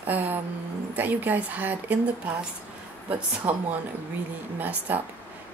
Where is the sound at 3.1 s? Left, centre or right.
Right.